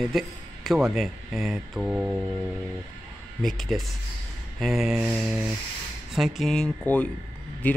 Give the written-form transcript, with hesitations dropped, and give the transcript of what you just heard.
で、今日はね、メッキです。最近こうディ